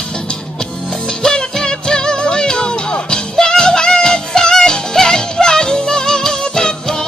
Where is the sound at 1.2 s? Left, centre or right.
Left.